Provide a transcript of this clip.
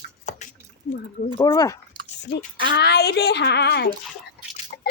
করবা? আয় রে হায়।